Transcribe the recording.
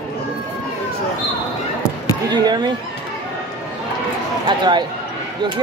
Did you hear me? That's all right. You'll hear.